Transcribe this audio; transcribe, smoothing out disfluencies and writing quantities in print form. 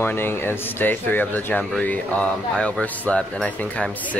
Morning, it's day 3 of the Jamboree. I overslept and I think I'm sick.